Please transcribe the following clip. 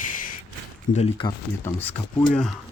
Delikatnie tam skapuje.